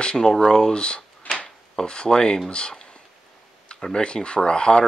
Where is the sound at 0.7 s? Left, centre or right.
Left.